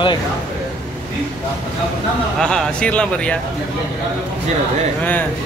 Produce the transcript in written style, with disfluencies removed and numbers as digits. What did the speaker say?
ஆஹா, அசீர்லாம் பாரியா.